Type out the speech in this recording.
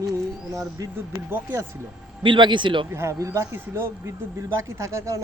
ওনার বিদ্যুৎ বিল বকেয়া ছিল। বিল বাকি ছিল। হ্যাঁ, বিল বাকি ছিল। বিদ্যুৎ বিল বাকি থাকার কারণে।